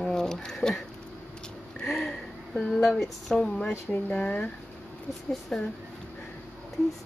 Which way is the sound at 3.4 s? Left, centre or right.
Centre.